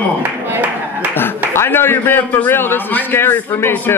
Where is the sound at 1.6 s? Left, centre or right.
Left.